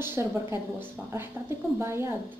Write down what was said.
قشر برك هاد الوصفة راح تعطيكم بياض.